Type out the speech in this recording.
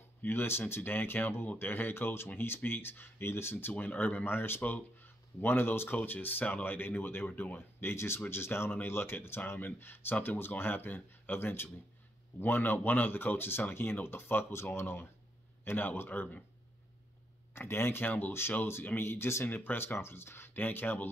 You listen to Dan Campbell, their head coach, when he speaks, and you listen to when Urban Meyer spoke, one of those coaches sounded like they knew what they were doing. They just were just down on their luck at the time, and something was going to happen eventually. One of the coaches sounded like he didn't know what the fuck was going on, and that was Urban. Dan Campbell shows, I mean, just in the press conference, Dan Campbell